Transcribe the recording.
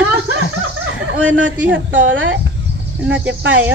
Ôi, nó chỉ hết to đấy. Nó chỉ bay.